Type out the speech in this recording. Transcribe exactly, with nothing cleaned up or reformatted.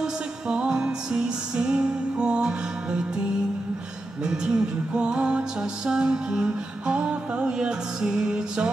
識仿似閃過雷電。明天如果再相見，可否一次再？